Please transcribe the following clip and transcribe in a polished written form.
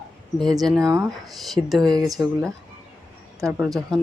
ভেজে নেওয়া সিদ্ধ হয়ে গেছে ওগুলা। তারপর যখন